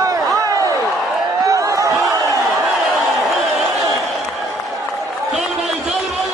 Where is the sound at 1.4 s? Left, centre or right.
Right.